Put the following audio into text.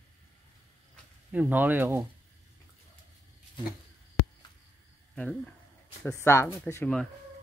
Nhưng nó liền xa xa thế mà.